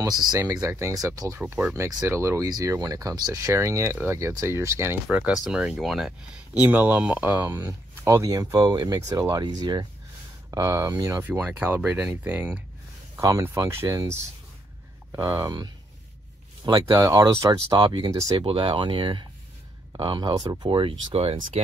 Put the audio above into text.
Almost the same exact thing, except HealthReport makes it a little easier when it comes to sharing it. Like, let's say you're scanning for a customer and you want to email them all the info, it makes it a lot easier. You know, if you want to calibrate anything, common functions, like the auto start stop, you can disable that on here. Health report, you just go ahead and scan.